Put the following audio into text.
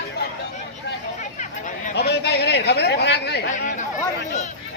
เข้าไปใกล้ก็ได้ เข้าไปข้างล่างก็ได้